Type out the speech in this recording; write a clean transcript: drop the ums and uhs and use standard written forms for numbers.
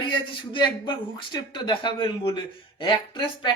দাঁড়িয়ে আছি শুধু একবার হুক স্টেপটা দেখাবেন বলে। অ্যাক্ট্রেস।